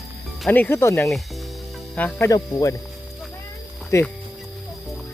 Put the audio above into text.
อันนี้คือต้นอย่างนี้ ฮะเขาจะปลูกไว้นี่ ติ